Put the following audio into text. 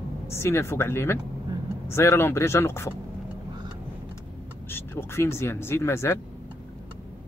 ال signal فوق على اليمين، زير l'embrayage، نوقفوا. وقفي مزيان، زيد مازال.